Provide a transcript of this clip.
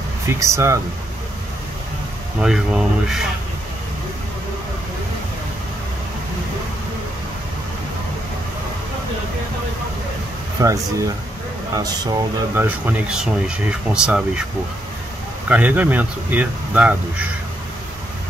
Fixado, nós vamos fazer a solda das conexões responsáveis por carregamento e dados.